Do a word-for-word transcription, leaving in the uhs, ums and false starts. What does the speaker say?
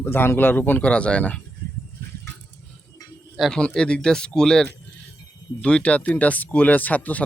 ধানগুলা রোপণ করা যায় না। এখন এদিক দিয়ে স্কুলের দুইটা তিনটা স্কুলের ছাত্র।